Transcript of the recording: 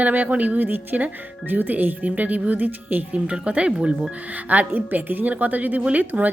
আমি এখন রিভিউ দিচ্ছি না, যেহেতু এই ক্রিমটা রিভিউ দিচ্ছি, এই ক্রিমটার কথাই বলবো। আর এর প্যাকেজিংয়ের কথা যদি বলি, তোমরা।